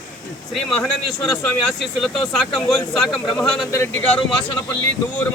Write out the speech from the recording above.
శ్రీ మహానందీశ్వర స్వామి ఆశీస్సులతో సాకం గోల్ సాకం బ్రహ్మానందరెడ్డి గారు, మాసనపల్లి, దువ్వూరు.